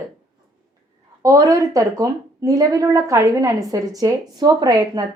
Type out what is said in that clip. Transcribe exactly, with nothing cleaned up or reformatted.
ഓരോരുത്തർക്കും നിലവിലുള്ള കഴിവിനനുസരിച്ച് സ്വപ്രയത്ന.